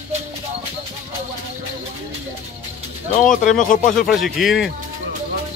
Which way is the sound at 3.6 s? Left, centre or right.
Left.